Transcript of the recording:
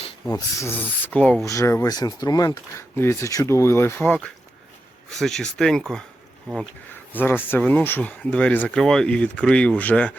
От, склав вже весь інструмент. Дивіться, чудовий лайфхак. Все чистенько. От. Зараз це виношу, двері закриваю і відкрию вже.